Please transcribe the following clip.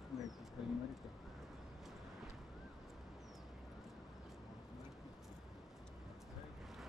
Oi, America.